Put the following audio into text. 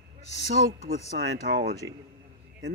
Soaked with Scientology. And